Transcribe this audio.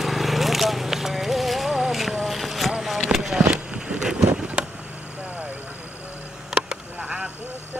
Lạc.